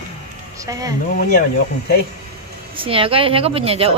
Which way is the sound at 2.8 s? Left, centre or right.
Right.